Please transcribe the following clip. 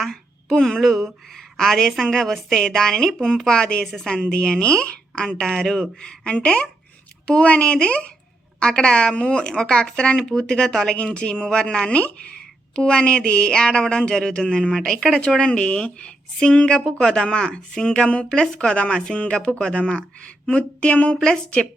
పుంలు ఆదేశంగా వస్తే దానిని పుంపాదేశ సంధి అని అంటారు. అంటే పు అనేది అక్కడ ఒక అక్షరాన్ని పూర్తిగా తొలగించి మువర్ణాన్ని పు అనేది యాడ్ అవ్వడం జరుగుతుందనమాట. ఇక్కడ చూడండి, సింగపు కొదమ, సింగము ప్లస్ కొదమ, సింగపు కొదమ. ముత్యము ప్లస్.